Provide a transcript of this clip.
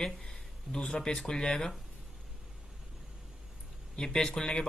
दूसरा पेज खुल जाएगा। ये पेज खुलने के